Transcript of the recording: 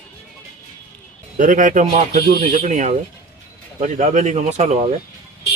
દરેક આઈટમમાં ખજૂરની ચટણી આવે, પછી દાબેલીનો મસાલો આવે.